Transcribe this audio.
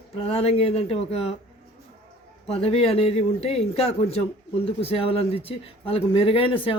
ప్రధానంగా ఏంటంటే ఒక పదవి అనేది ఉంటే ఇంకా కొంచెం ముందుకు సేవలు అందించి వాళ్ళకు మెరుగైన సేవ.